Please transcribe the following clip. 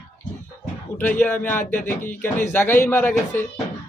উঠাইয়া আমি হাত দিয়ে দেখি কেন এই জায়গায় মারা গেছে।